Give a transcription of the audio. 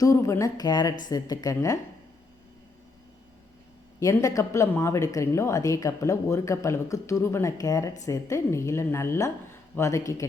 துருவன carrot சேர்த்துக்கங்க. எந்த கப்பில் மாவு எடுக்கிறீங்களோ அதே கப்பில் ஒரு கப் அளவுக்கு துருவன கேரட் சேர்த்து நெய்யில் நல்லா வதக்கிக்க.